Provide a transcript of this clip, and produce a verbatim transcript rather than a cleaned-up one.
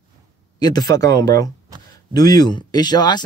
Get the fuck on, bro. Do you. It's your, I